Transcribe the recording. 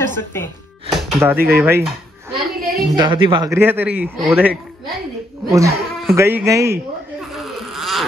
कर सकते हैं। दादी गई भाई, दादी भाग रही है तेरी, वो देख गई गई।